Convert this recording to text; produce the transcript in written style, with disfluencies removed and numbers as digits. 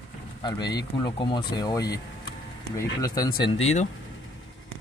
Al vehículo cómo se oye. El vehículo está encendido.